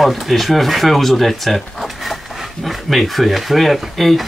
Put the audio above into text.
És fölhúzod egyszer. Még följebb, följebb. Így.